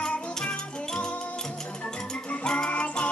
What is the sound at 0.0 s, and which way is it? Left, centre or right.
Music, left.